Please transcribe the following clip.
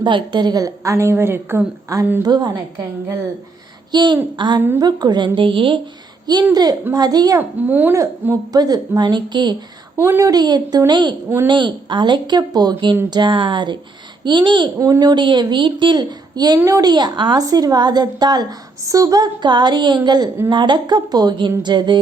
பக்தர்கள் அனைவருக்கும் அன்பு வணக்கங்கள். என் அன்பு குழந்தையே, இன்று மதியம் 3:30 மணிக்கு உன்னுடைய துணை உன்னை அழைக்கப் போகின்றார். இனி உன்னுடைய வீட்டில் என்னுடைய ஆசிர்வாதத்தால் சுப காரியங்கள் நடக்கப் போகின்றது.